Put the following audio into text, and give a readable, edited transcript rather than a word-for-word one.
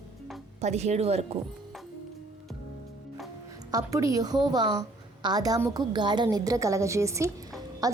17 వరకు. అప్పుడు యెహోవా ఆదాముకు గాఢ నిద్ర కలగజేసి.